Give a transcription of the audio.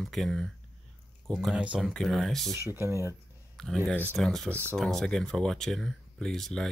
Coconut pumpkin rice. Wish you can hear. And guys, thanks again for watching. Please like.